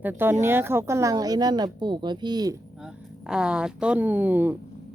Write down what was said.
แต่ตอนเนี้ยเขากำลังไอ้นั่นน่ะปลูกอะพี่ ต้น